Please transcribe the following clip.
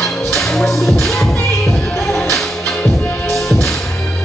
There would be nothing there.